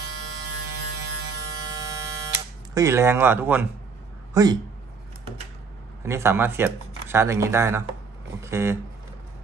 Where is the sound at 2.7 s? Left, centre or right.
Centre.